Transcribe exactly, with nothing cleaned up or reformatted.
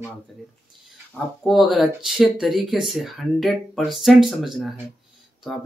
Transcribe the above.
करें। आपको अगर अच्छे तरीके से हंड्रेड परसेंट समझना है तो आप।